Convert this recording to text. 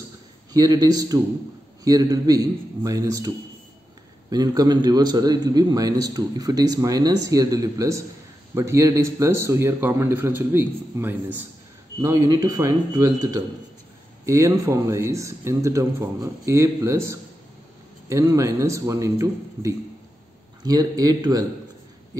Here it is 2, here it will be minus 2. When you come in reverse order, it will be minus 2. If it is minus, here it will be plus, but here it is plus, so here common difference will be minus. Now you need to find 12th term. An formula is nth term formula, a plus n minus 1 into d. Here A12.